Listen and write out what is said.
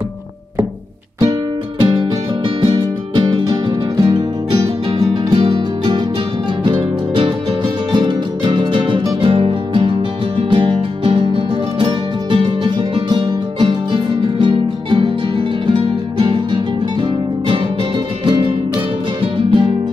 (no speech)